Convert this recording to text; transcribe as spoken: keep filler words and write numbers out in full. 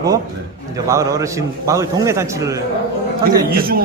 이제 마을 어르신, 마을 동네 잔치를 그러니까 이중.